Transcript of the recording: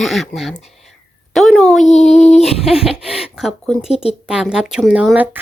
อาบน้ำ โตโนยี ขอบคุณที่ติดตามรับชมน้องนะคะ